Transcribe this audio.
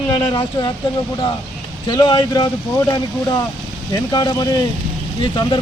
తెలంగాణ రాష్ట్ర వ్యాప్తంగా కూడా చలో హైదరాబాద్ పోవడానికి కూడా వెనకాడమని ఈ సందర్భంగా.